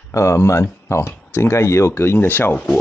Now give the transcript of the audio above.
门哦，这应该也有隔音的效果。